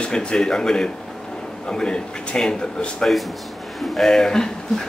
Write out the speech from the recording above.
I'm going to pretend that there's thousands.